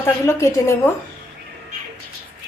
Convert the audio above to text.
পাতাগুলো কেটে নেব।